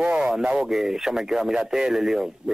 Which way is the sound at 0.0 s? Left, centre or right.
Right.